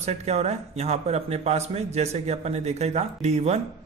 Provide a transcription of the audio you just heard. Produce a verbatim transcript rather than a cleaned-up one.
Set क्या हो रहा है यहाँ पर अपने पास में, जैसे कि अपन ने देखा ही था डी वन।